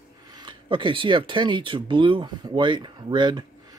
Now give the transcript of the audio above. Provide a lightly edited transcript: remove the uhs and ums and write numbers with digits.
Okay, so you have 10 each of blue, white, red,